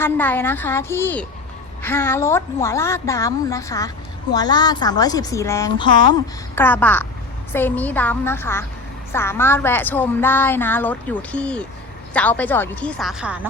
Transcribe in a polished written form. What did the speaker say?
ท่านใดนะคะที่ หารถหัวลาก dump นะคะ หัวลาก 314 แรงพร้อมกระบะ semi dump นะคะ สามารถแวะชมได้นะ รถอยู่ที่จะเอาไปจอดอยู่ที่สาขาน